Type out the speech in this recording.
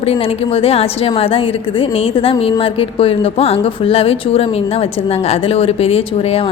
அப்படின்னு நினைக்கும் போதே ஆச்சரியமாக தான் இருக்குது. நேற்று தான் மீன் மார்க்கெட் போயிருந்தப்போ அங்கே ஃபுல்லாகவே சூரை மீன் தான் வச்சுருந்தாங்க. அதில் ஒரு பெரிய சூறையாக.